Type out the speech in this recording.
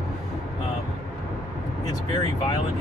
It's very violent.